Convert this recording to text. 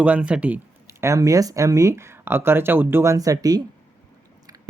उद्योगांसाठी, MSME आकाराच्या उद्योगांसाठी.